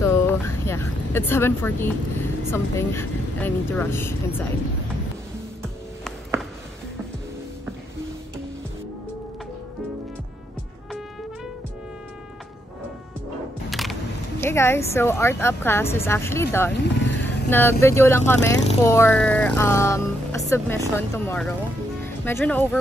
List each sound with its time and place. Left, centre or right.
0.0 s speech: centre
5.6 s music: centre
13.7 s music: centre
14.4 s speech: centre
16.7 s vehicle: left
17.5 s speech: centre